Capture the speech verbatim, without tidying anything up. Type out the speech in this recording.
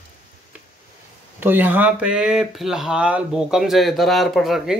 तो यहाँ पे फिलहाल भूकंप से दरार पड़ रखी।